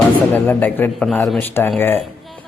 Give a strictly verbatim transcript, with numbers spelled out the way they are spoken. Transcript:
வாசல் எல்லாம் டெக்கரேட் பண்ண ஆரம்பிச்சிட்டாங்க.